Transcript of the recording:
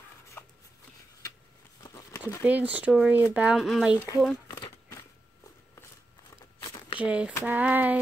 It's a big story about Michael. J5.